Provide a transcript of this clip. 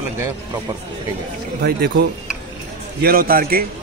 लग जाएगा, proper fitting है। भाई देखो ये लो उतार के।